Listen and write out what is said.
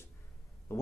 The